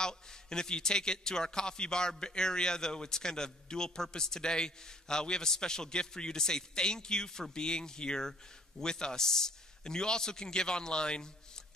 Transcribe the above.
And if you take it to our coffee bar area, though it's kind of dual purpose today, we have a special gift for you to say thank you for being here with us. And you also can give online.